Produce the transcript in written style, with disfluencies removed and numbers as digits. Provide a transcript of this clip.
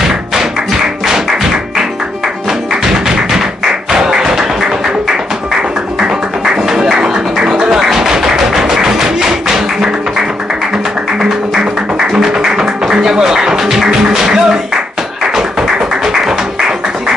Ya cueva.